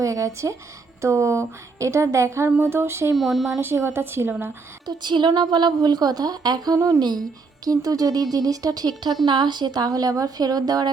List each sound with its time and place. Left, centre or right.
0.0 s a woman's voice: right
3.2 s speech: centre
3.6 s a woman's voice: right
4.9 s a woman's voice: right
6.7 s speech: right
7.0 s speech: right
9.2 s a woman's voice: right